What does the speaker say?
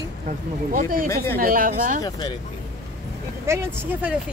Πότε ήρθε στην Ελλάδα; Η επιμέλεια της είχε αφαιρεθεί.